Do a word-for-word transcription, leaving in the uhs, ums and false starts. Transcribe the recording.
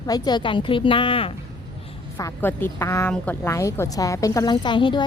ไว้เจอกันคลิปหน้า ฝากกดติดตาม กดไลค์ กดแชร์ เป็นกำลังใจให้ด้วย